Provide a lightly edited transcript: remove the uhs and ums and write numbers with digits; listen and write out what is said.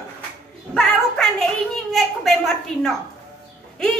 Ba ukane inyi nge kube motino.